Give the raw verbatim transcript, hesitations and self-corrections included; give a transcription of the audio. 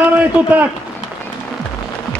Ano, je to tak.